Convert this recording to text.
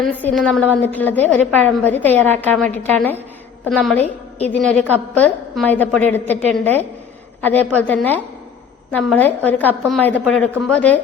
ഇന്ന് നമ്മൾ വന്നിട്ടുള്ളത് ഒരു പഴംപൊരി തയ്യാറാക്കാൻ വേണ്ടിയിട്ടാണ്. അപ്പം നമ്മൾ ഇതിനൊരു കപ്പ് മൈദപ്പൊടി എടുത്തിട്ടുണ്ട്. അതേപോലെ തന്നെ നമ്മൾ ഒരു കപ്പ് മൈദപ്പൊടി എടുക്കുമ്പോൾ ഒരു